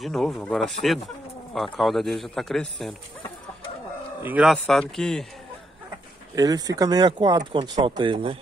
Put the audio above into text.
De novo, agora cedo, a cauda dele já tá crescendo. Engraçado que ele fica meio acuado quando solta ele, né?